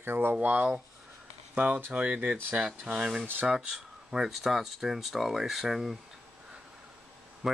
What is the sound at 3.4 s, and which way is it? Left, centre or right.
Speech, centre.